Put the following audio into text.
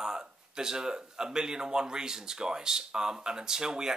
There's a million and one reasons, guys, and until we